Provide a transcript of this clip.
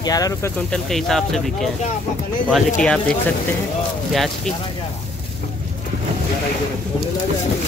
11 रुपये क्विंटल के हिसाब से बिके हैं। क्वालिटी आप देख सकते हैं प्याज की।